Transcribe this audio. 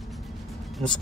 Uns